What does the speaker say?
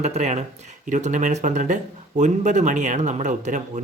എത്രയാണ്? 21 മൈനസ് 12 9 മണിയാണ് നമ്മുടെ ഉത്തരം.